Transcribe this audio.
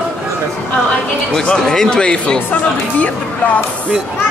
Geen twijfel. Ik sta op de vierde plaats.